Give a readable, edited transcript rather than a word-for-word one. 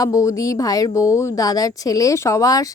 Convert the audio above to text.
বৌদি, ভাইয়ের বউ, দাদার ছেলে, সবার।